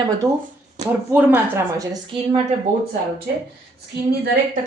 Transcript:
બધું ભરપૂર માત્રામાં હોય છે. સ્કિન માટે બહુ જ સારું છે. સ્કિનની દરેક.